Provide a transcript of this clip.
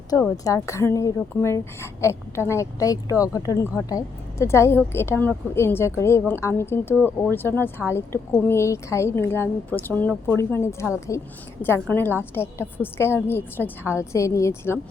তো যার কারণে এরকমের একটা না একটা একটু অঘটন ঘটায়। তো যাই হোক, এটা আমরা খুব এনজয় করি এবং আমি কিন্তু ওর জন্য ঝাল একটু কমিয়েই খাই, নইলে আমি প্রচণ্ড পরিমাণে ঝাল খাই, যার কারণে লাস্টে একটা ফুচকায় আমি এক্সট্রা ঝাল চেয়ে নিয়েছিলাম।